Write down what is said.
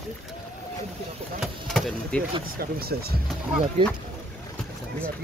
Fè l monte. 10 96. Li rantre. Li rantre.